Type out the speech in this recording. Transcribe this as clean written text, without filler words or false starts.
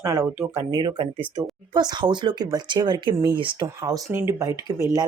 అవుతూ కన్నీరు కనిపిస్తూ, బిగ్ బాస్ హౌస్లోకి వచ్చే వరకు మీ ఇష్టం, హౌస్ నుండి బయటికి వెళ్ళాలి.